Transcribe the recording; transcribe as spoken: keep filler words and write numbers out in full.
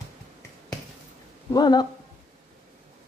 Voilà.